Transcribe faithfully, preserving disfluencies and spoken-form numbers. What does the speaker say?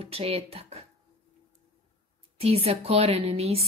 Početak. Ti za koren nisi.